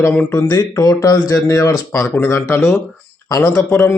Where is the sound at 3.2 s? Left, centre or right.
Left.